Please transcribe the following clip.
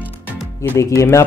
ये देखिए, मैं।